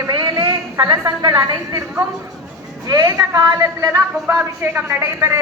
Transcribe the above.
மேலே கலசங்கள் அனைத்திற்கும் ஏக காலத்துலதான் கும்பாபிஷேகம் நடைபெற.